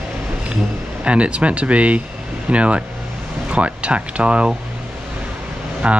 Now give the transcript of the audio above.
And it's meant to be, you know, like quite tactile.